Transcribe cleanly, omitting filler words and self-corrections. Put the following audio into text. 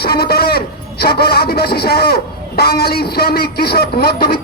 সমতলের সকল আদিবাসী সহ বাঙালি শ্রমিক, কৃষক, মধ্যবিত্ত।